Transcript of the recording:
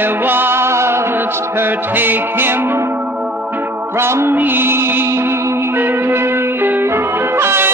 Watched her take him from me.